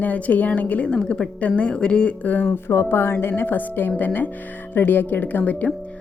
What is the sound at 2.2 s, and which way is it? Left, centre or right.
Speech, left.